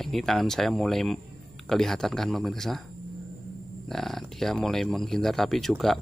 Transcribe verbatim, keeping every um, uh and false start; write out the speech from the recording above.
Ini tangan saya mulai kelihatan kan pemirsa. Nah, dia mulai menghindar, tapi juga.